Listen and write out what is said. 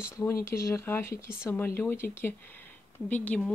Слоники, жирафики, самолетики, бегемотики.